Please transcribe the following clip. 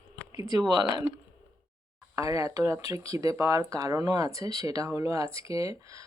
কিছু বলার। আর এত রাত্রে খিদে পাওয়ার কারণও আছে, সেটা হলো আজকে।